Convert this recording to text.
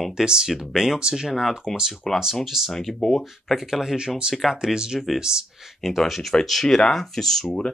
Um tecido bem oxigenado, com uma circulação de sangue boa, para que aquela região cicatrize de vez. Então a gente vai tirar a fissura.